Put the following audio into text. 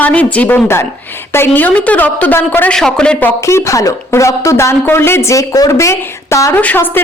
মানে জীবনদান। তাই নিয়মিত রক্তদান করা সকলের পক্ষেই ভালো। রক্তদান করলে যে করবে তারও স্বাস্থ্যের।